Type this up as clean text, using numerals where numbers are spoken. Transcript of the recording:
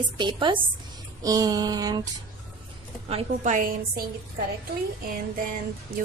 Pappas, and I hope I am saying it correctly. And then you